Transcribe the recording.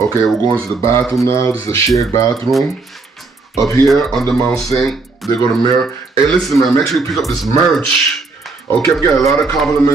Okay, we're going to the bathroom now. This is a shared bathroom. Up here, undermount sink. They go to mirror. Hey, listen, man, make sure you pick up this merch. Okay, I'm getting a lot of compliments.